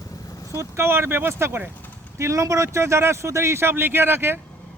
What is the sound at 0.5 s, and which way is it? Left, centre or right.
Speech, right.